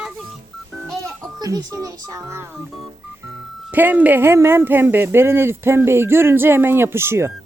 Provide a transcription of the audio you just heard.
Okul için eşyalar aldım. Pembe, hemen pembe. Beren Elif pembeyi görünce hemen yapışıyor.